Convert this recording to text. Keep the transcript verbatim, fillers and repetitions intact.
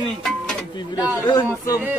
Some people just. Some.